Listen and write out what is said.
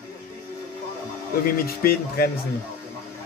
Irgendwie mit späten Bremsen.